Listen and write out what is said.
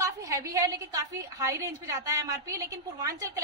काफी हैवी है, लेकिन काफी हाई रेंज पे जाता है एमआरपी, लेकिन पूर्वांचल।